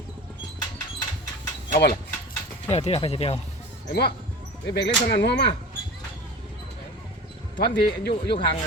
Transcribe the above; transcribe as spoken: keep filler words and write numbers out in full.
เอาบ่ล่ะ เดี๋ยวที่เราไปจะไปเอา ไอ้หมอไอ้เบรกเล็กเท่านั้นหมอมา ถอนที่อยู่อยู่ข้าง